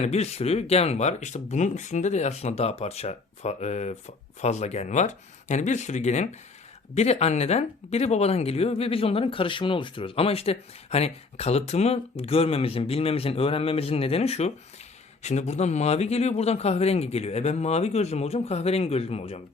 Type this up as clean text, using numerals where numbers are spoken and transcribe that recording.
Bir sürü gen var. İşte bunun üstünde de aslında daha fazla gen var. Yani bir sürü genin biri anneden, biri babadan geliyor ve biz onların karışımını oluşturuyoruz. Ama işte hani kalıtımı görmemizin, bilmemizin, öğrenmemizin nedeni şu. Şimdi buradan mavi geliyor, buradan kahverengi geliyor. E ben mavi gözlü mü olacağım, kahverengi gözlü mü olacağım?